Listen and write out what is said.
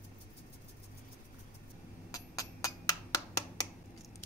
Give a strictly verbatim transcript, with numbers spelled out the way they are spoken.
(no speech)